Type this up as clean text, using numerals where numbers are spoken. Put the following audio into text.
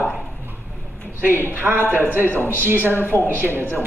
所以他的这种牺牲奉献的这种。